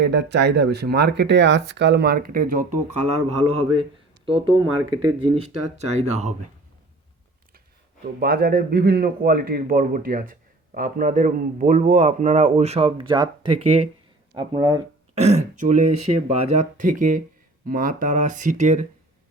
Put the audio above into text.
এটার চাহিদা বেশি মার্কেটে। আজকাল মার্কেটে যত কালার ভালো হবে তত মার্কেটে জিনিসটার চাহিদা হবে। তো বাজারে বিভিন্ন কোয়ালিটির বরবটি আছে। আপনাদের বলবো, আপনারা ওই সব জাত থেকে আপনারা চলে এসে বাজার থেকে মা তারা সিটের।